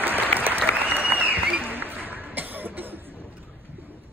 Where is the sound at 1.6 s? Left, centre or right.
Right.